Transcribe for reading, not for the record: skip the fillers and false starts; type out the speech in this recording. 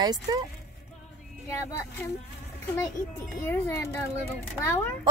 Taste it? Yeah, but can I eat the ears and the little flower?